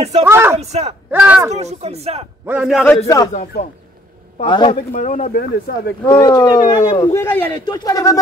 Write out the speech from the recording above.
Les enfants comme ça. Est-ce qu'on joue comme ça? Mon ami, arrête ça. Les enfants. Parfois, avec maintenant, on a besoin de ça avec nous. Tu vas aller mourir, il y a les taux, tu vas aller.